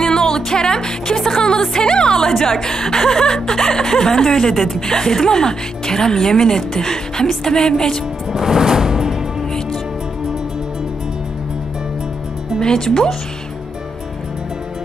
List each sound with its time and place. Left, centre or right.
0.0 s music: centre
2.3 s a woman's voice: centre
8.3 s music: centre
12.5 s speech: left